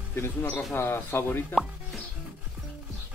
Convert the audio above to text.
¿Tienes una raza favorita?